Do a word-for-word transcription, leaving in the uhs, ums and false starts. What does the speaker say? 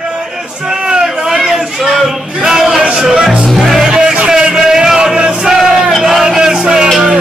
Anderson, Anderson, Anderson, Anderson, Anderson.